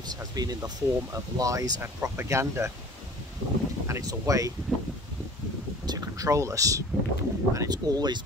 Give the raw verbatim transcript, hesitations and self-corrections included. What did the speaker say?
Has been in the form of lies and propaganda, and it's a way to control us, and it's always